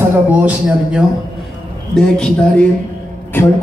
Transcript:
가 무엇이냐면요, 내 기다림 결코.